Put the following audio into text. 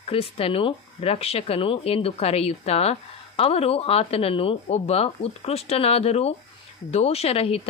ಕ್ರಿಸ್ತನು, ರಕ್ಷಕನು ಎಂದು ಕರೆಯುತ್ತಾ ಅವರು ಆತನನ್ನು ಒಬ್ಬ ಉತ್ಕೃಷ್ಟನಾದರೂ ದೋಷರಹಿತ.